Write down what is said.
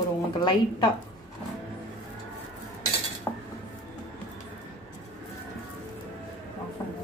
உங்களுக்கு லைட்டாக.